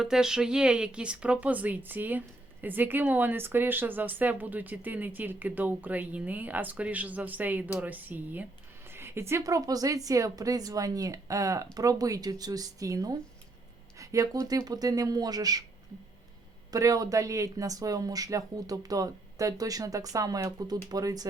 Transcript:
Те, що є якісь пропозиції, з якими вони, скоріше за все, будуть іти не тільки до України, а скоріше за все і до Росії. І ці пропозиції призвані пробити цю стіну, яку, типу, ти не можеш преодолеть на своєму шляху, тобто точно так само, як тут по.